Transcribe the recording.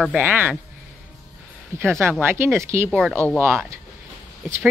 Band, because I'm liking this keyboard a lot. It's pretty.